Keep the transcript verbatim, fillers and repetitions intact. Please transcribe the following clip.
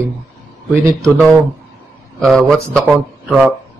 We need to know uh, what's the contract.